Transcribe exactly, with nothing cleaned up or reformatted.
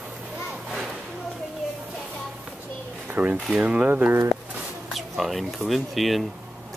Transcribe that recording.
Corinthian leather. It's fine Corinthian.